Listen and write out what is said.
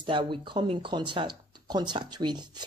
That we come in contact with.